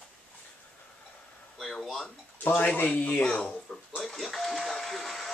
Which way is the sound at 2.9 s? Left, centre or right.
Left.